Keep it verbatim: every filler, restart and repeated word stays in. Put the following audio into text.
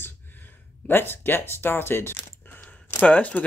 Let's get started. First, we're